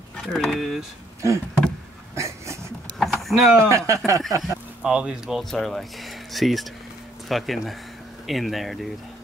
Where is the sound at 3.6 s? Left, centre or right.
Right.